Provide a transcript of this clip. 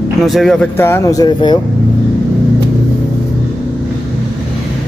No se vio afectada, no se ve feo.